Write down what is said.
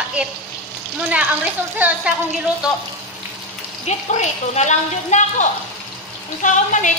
It muna ang resulta sa akong giluto. Giprito na lang jud nako. Kung saan man eh.